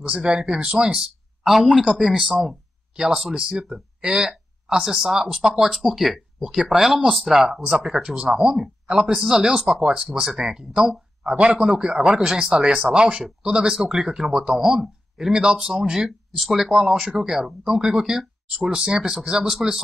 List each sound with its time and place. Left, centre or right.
0.1 s speech: centre
0.9 s a sound: centre
1.8 s speech: centre
6.4 s speech: centre
11.5 s speech: centre